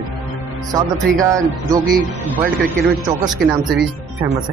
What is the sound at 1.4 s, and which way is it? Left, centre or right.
Speech, centre.